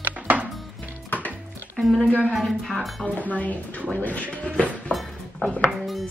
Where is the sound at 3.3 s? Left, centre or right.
Left.